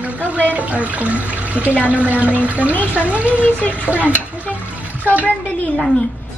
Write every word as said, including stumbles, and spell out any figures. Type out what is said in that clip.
Gawin or kung may kailangan malaman na information, nire-research ko lang siya kasi sobrang dali lang eh.